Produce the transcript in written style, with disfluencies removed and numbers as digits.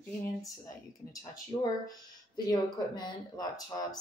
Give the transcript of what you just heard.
Convenience so that you can attach your video equipment, laptops,